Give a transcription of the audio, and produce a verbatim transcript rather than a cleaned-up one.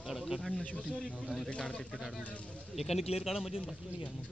काढा काढा. काढ ना शूटिंग. ते काढते ते काढून. एकाने क्लिअर काढा, म्हणजे बाकी घ्या मग.